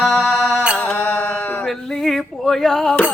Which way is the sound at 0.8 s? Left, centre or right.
Left.